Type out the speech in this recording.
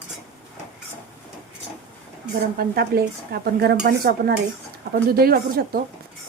गरम पाणी तापले का आपण गरम पाणीच वापरणार आहे. आपण दूधही वापरू शकतो.